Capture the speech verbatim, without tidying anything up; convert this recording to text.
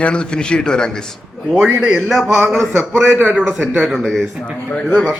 ഞാനൊന്ന് ഫിനിഷ് ചെയ്തിട്ട് വരാം ഗൈസ്. കോഴിയുടെ എല്ലാ ഭാഗങ്ങളും സെപ്പറേറ്റ് ആയിട്ട് ഇവിടെ സെറ്റ് ആയിട്ടുണ്ട് ഗൈസ്. ഇത്.